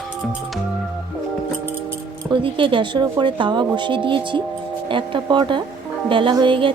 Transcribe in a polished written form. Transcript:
ওদিকে গ্যাসের ওপরে তাওয়া বসিয়ে দিয়েছি, একটা পরোটা বেলা হয়ে গেছে।